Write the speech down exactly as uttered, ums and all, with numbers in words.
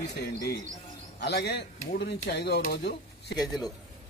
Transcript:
తీసేయండి. అలాగే మూడు నుంచి ఐదవ రోజు కేజీలు.